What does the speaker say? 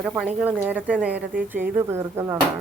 ഓരോ പണികൾ നേരത്തെ നേരത്തെ ചെയ്ത് തീർക്കുന്നതാണ്.